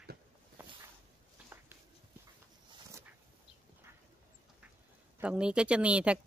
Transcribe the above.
ตรงนี้ก็จะมีแท็ก